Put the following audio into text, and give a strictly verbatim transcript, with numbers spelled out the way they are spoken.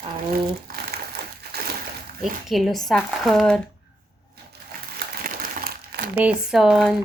आणि एक किलो साखर, बेसन.